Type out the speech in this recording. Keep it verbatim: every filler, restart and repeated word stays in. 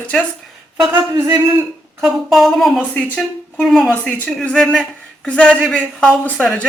Yapacağız. Fakat üzerinin kabuk bağlamaması için, kurumaması için üzerine güzelce bir havlu saracağız.